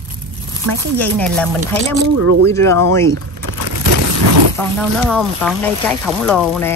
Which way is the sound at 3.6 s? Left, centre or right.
Right.